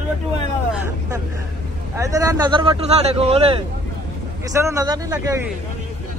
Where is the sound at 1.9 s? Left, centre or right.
Centre.